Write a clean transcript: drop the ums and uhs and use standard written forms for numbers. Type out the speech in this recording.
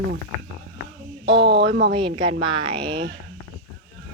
นู่น โอ้ยมองเห็นกันไหม